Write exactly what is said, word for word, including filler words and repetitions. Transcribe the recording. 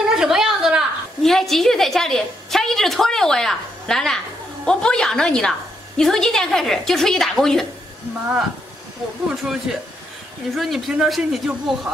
成什么样子了？你还继续在家里，想一直拖累我呀？兰兰，我不养着你了，你从今天开始就出去打工去。妈，我不出去。你说你平常身体就不好。